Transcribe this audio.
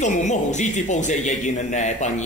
Tomu mohu říci pouze jediné, paní.